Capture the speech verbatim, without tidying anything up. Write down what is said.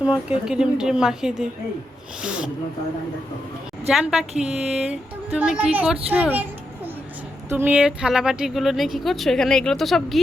তোমাকে cream team মাখিয়ে দিই। জান পাখি, তুমি কি করছো? তুমি এই থালা বাটিগুলো নিয়ে কি করছো এখানে? এগুলো তো সব।